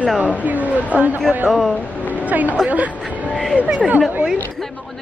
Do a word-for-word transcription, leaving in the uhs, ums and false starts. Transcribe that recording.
Cute. Ang cute, oh. China oil. China oil. Time ako.